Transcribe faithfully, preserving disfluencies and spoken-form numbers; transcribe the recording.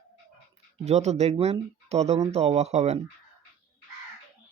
যত দেখবেন তত কিন্তু অবাক হবেন।